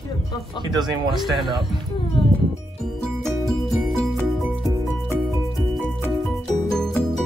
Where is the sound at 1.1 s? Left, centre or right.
Centre.